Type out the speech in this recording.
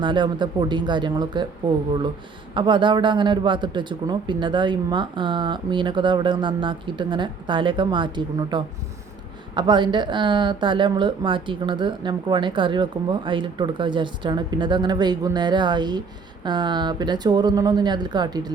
എന്നാലേ ആകുമ്പോഴത്തെ പൊടിയും കാര്യങ്ങളൊക്കെ പോവുള്ളൂ. അപ്പോൾ അതവിടെ അങ്ങനെ ഒരു ഭാഗത്തിട്ട് വെച്ചിരിക്കണു. പിന്നെ അതാ ഇമ്മ മീനൊക്കെ അവിടെ നന്നാക്കിയിട്ട് ഇങ്ങനെ തലയൊക്കെ മാറ്റിയിരിക്കണു കേട്ടോ. അപ്പോൾ അതിന്റെ തല നമ്മൾ മാറ്റിക്കണത് നമുക്ക് വേണമെങ്കിൽ കറി വെക്കുമ്പോൾ അതിലിട്ട് കൊടുക്കാൻ വിചാരിച്ചിട്ടാണ്. പിന്നെ അതങ്ങനെ വൈകുന്നേരം ആയി. പിന്നെ ചോറുന്നണൊന്നും ഞാൻ അതിൽ കാട്ടിയിട്ടില്ല.